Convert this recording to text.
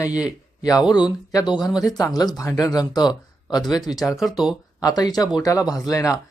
नाहीये. यावरून या दोघांमध्ये चांगलंच भांडण रंगतं. अद्वैत विचार करतो, आता हिच्या बोटाला भाजलंय ना.